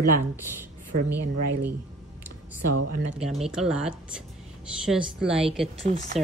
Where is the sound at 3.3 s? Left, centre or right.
Centre.